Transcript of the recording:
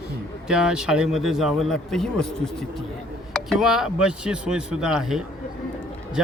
त्या शाळेमध्ये जावं लागतं, ही वस्तुस्थिती आहे. किंवा बसची सोयसुद्धा आहे.